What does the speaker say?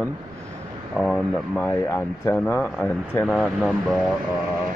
On my antenna number.